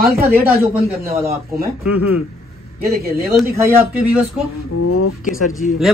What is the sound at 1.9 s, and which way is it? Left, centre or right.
Speech, left.